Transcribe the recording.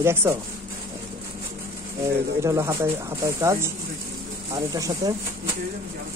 দেখছো, এটা হলো হাতায় কাজ। আর এটার সাথে।